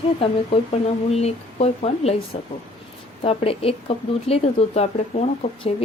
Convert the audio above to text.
તમે કોઈ પણ અમૂલની કોઈ પણ લઈ શકો. તો આપણે 1 કપ દૂધ લીધું હતું, તો આપણે પોણો કપ જેવી.